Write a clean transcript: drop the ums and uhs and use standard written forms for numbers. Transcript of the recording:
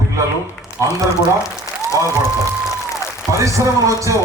పిల్లలు అందరూ కూడా బాగుపడతారు. పరిశ్రమలు వచ్చే.